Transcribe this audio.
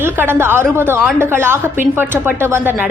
கடந்த 60 ஆண்டுகளாக பின்பற்றப்பட்டு வந்த